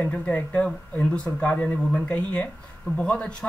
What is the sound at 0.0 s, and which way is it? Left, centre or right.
Speech, centre.